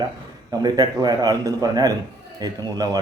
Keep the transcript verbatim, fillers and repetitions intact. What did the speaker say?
Complete actor വേറെ ആളുണ്ടെന്ന് പറഞ്ഞാലും ഏറ്റവും കൂടുതൽ അവാർഡ്.